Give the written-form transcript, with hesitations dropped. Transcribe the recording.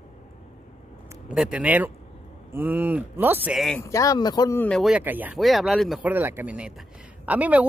De tener un, no sé, ya mejor me voy a callar. Voy a hablarles mejor de la camioneta. A mí me gusta.